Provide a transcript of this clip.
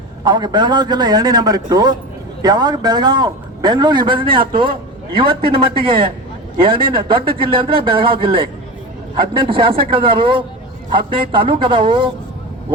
ಅವಾಗ ಬೆಳಗಾವಿ ಜಿಲ್ಲೆ ಎರಡನೇ ನಂಬರ್ ಇತ್ತು. ಯಾವಾಗ ಬೆಳಗಾವ್ ಬೆಂಗಳೂರು ವಿಭಜನೆ ಆಯ್ತು, ಇವತ್ತಿನ ಮಟ್ಟಿಗೆ ಎರಡನೇ ದೊಡ್ಡ ಜಿಲ್ಲೆ ಅಂದ್ರೆ ಬೆಳಗಾವಿ ಜಿಲ್ಲೆ. 18 ಶಾಸಕರದಾರು, 15 ತಾಲೂಕು ಅದಾವು.